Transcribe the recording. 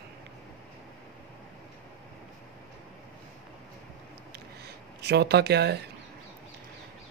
चौथा क्या है?